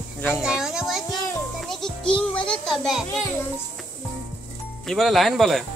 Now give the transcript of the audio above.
জঙ্গল। লায়নে বলে কি, এখানে কি কিং বলে তবে। কি বলে? লায়ন বলে।